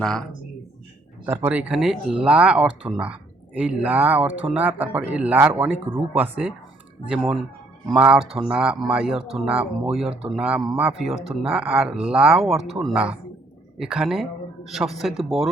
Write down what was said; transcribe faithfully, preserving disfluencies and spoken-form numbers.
না। তারপরে এখানে লা অর্থ না, এই লা অর্থ না। তারপর এই লার অনেক রূপ আছে, যেমন মা অর্থ না, মাই অর্থ না, মই অর্থ না, মাফি অর্থ না, আর লাও অর্থ না। এখানে সবচাইতে বড়।